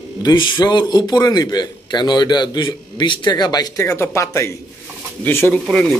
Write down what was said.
200-র উপরে নিবে। কেন এটা 220 টাকা 22 টাকা তো পাতাই, 200-র উপরে নিবে।